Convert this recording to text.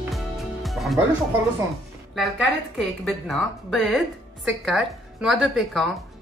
رح نبلش ونخلصهم. لل carrot cake بدنا بيض، سكر، noix de pécan.